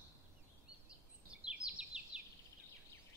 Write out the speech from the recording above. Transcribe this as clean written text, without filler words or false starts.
(no speech)